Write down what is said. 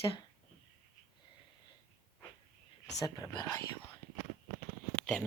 Все прибираємо. Темно.